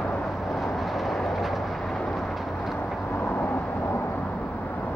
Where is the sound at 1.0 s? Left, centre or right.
Centre.